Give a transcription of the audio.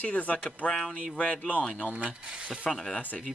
See, there's like a browny red line on the front of it. That's it. If you